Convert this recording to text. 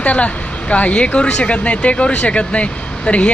त्याला का हे करू शकत नाही, ते करू शकत नाही, तर हे.